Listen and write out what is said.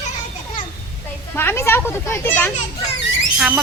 मग आम्ही जाऊ का? तू खेळते का? हा मग.